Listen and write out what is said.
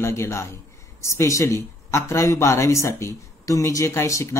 गेला आहे. स्पेशली 11वी 12वीसाठी तुम्ही जे काही शिकणार.